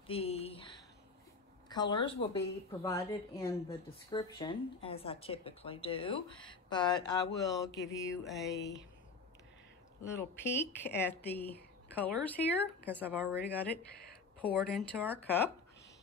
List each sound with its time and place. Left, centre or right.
0.0 s a woman's voice: centre
8.3 s speech: centre
10.0 s a woman's voice: centre
13.0 s speech: centre
14.4 s a woman's voice: centre